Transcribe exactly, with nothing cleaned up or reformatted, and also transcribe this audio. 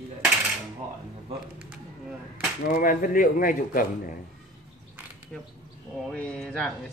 Họ là vợ. Nó bán vật liệu ngay chỗ cổng này. Có cái dạng.